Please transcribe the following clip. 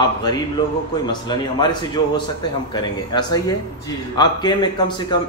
आप गरीब लोगों को कोई मसला नहीं, हमारे से जो हो सकता है हम करेंगे, ऐसा ही है जी। आपके में कम से कम।